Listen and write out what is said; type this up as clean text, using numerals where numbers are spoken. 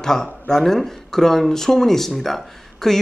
않다라는 그런 소문이 있습니다. 그